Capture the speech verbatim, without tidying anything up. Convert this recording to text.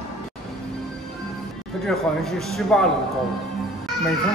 它这好像是十八楼高，每层。